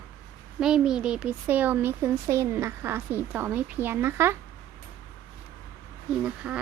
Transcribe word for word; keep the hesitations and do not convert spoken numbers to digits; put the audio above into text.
ไม่มีเดพิเซลไม่ขึ้นเส้นนะคะ สีจอไม่เพี้ยนนะคะ นี่นะคะ